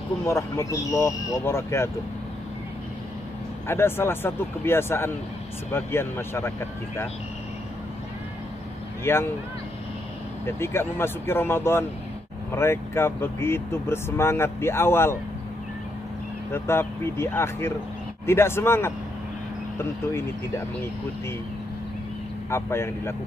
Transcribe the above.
Warahmatullahi wabarakatuh. Ada salah satu kebiasaan sebagian masyarakat kita yang ketika memasuki Ramadan mereka begitu bersemangat di awal, tetapi di akhir tidak semangat. Tentu ini tidak mengikuti apa yang dilakukan.